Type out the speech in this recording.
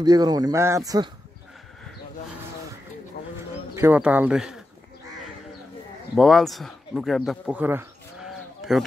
बिहे गरौँ भने मार्छ। फेवाताल रे बवाल छ। Look at the Pokhara. Phewa.